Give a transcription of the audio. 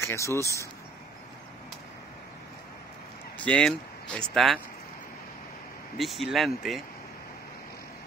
Jesús, quien está vigilante.